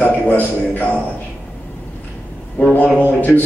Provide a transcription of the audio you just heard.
Kentucky Wesleyan College. We're one of only two